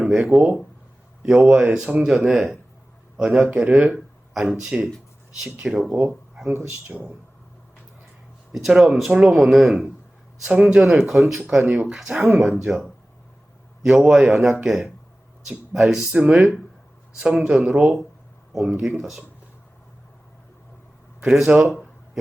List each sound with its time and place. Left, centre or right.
0.0 s speech: centre
1.5 s speech: right
2.0 s speech: centre
5.6 s speech: centre
6.0 s speech: centre
8.5 s speech: centre
10.4 s speech: centre
12.0 s speech: centre
12.4 s speech: centre
13.8 s speech: centre
21.2 s speech: centre
21.7 s a sound: centre